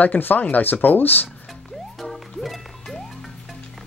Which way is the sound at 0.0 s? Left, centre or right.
Left.